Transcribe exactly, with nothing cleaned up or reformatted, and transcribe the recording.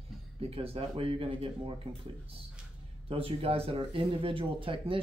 because that way you're gonna get more completes. Those of you guys that are individual technicians,